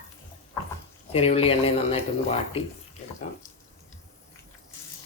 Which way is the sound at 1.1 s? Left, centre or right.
Centre.